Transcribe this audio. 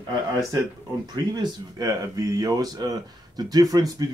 I said on previous videos, the difference between